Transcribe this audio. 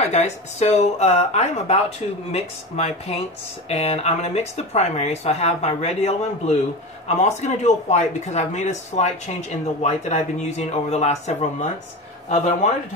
Alright guys, so I am about to mix my paints, and I'm going to mix the primary, so I have my red, yellow, and blue. I'm also going to do a white because I've made a slight change in the white that I've been using over the last several months. But I wanted to